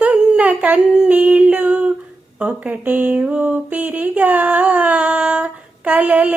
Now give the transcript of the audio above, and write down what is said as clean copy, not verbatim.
కన్నీళ్ళు ఒకటే ఊపిరిగా కలలే.